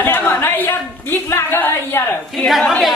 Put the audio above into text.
અલે મને યાર બીક લાગે હે યાર. ઘરમાં.